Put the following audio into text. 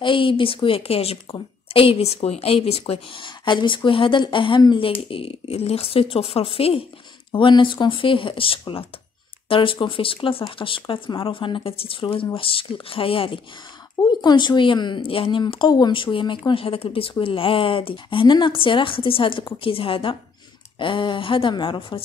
اي بسكوي كيعجبكم، اي بسكوي اي بسكوي. هذا البسكوي هذا الأهم اللي خصو يتوفر فيه هو ان تكون فيه الشوكولاط. ضروري تكون فيه الشوكولاط، لحقاش الشوكولاط معروف انها كتزيد في الوزن بواحد الشكل خيالي، ويكون شوية يعني مقوم شوية، ما يكونش هذاك البسكوي العادي. هنا أنا اقتراح خديت هذا الكوكيز هذا، هذا معروف.